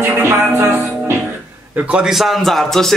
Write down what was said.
यो कति सान झार्छस्।